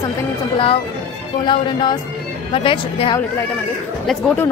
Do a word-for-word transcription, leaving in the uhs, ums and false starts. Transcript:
Something, some pulao, pulao urandas. But veg, they have little item only. Let's go to.